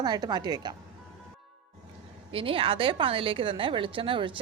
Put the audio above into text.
ആയിട്ട് മാറ്റി വയ്ക്കാം. ഇനി അതേ പാനിലേക്ക് തന്നെ വെളിച്ചെണ്ണ ഒഴിച്ച്.